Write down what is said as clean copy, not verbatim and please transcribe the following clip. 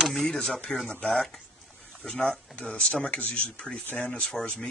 The meat is up here in the back. There's not, the stomach is usually pretty thin as far as meat.